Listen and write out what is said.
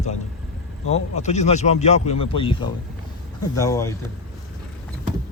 Питання. Ну, а тоді, значить, вам дякую, ми поїхали. Давайте.